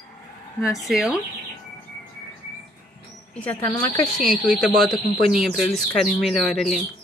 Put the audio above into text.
Nasceu. E já tá numa caixinha que o Ita bota com um paninho pra eles ficarem melhor ali.